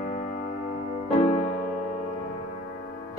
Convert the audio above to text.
(no speech)